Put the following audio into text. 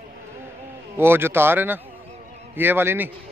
वो जो तार है ना, ये वाली नहीं।